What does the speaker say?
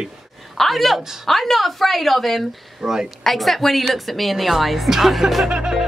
I'm not afraid of him. Right. Except when he looks at me in the eyes.